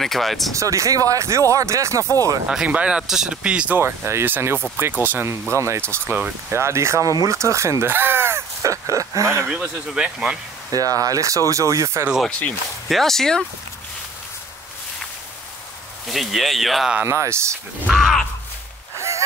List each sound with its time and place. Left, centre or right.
0.0 s speech: centre
0.5 s speech: right
2.5 s speech: centre
3.7 s speech: right
5.5 s speech: right
8.6 s speech: right
9.5 s speech: centre
10.7 s speech: right
12.3 s speech: centre
12.8 s speech: centre
16.1 s speech: centre
17.0 s speech: right
17.8 s speech: centre
18.9 s music: right